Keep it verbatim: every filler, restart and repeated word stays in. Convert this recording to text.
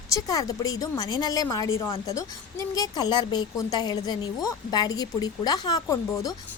ಅಚ್ಚ ಖಾರದ ಪುಡಿ ಇದು ಮನೆಯಲ್ಲೇ ಮಾಡಿರೋ ಅಂಥದ್ದು. ನಿಮಗೆ ಕಲರ್ ಬೇಕು ಅಂತ ಹೇಳಿದ್ರೆ ನೀವು ಬ್ಯಾಡಗಿ ಪುಡಿ ಕೂಡ ಹಾಕ್ಕೊಳ್ಬೋದು.